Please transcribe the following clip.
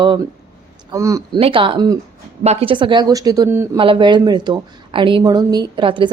नाही का, बाकीच्या सगळ्या गोष्टीतून मला वेळ मिळतो आणि म्हणून मी रात्रीचं.